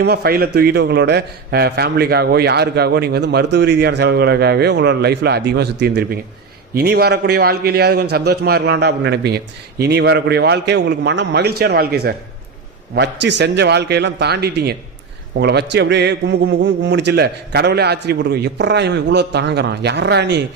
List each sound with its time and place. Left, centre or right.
0.0 s a man's voice: right